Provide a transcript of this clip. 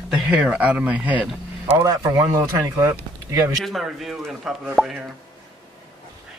The hair out of my head. All that for one little tiny clip. You gotta be. Here's my review. We're gonna pop it up right here.